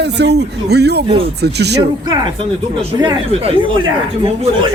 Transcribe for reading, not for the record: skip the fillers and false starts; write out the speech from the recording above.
Вийобуватися чи що? Пацани, добре, що ви дивитесь, потім говорять,